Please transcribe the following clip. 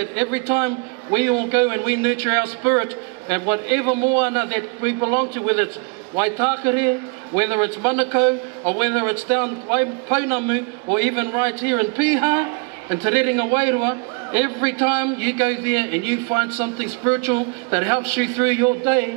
Every time we all go and we nurture our spirit at whatever moana that we belong to, whether it's Waitākere, whether it's Manukau, or whether it's down Waipounamu, or even right here in Piha, in Te Rerenga Wairua, every time you go there and you find something spiritual that helps you through your day.